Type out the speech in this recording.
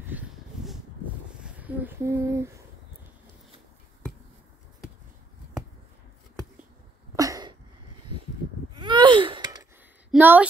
No, it's